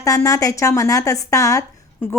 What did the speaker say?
त्याच्या मनात असतात.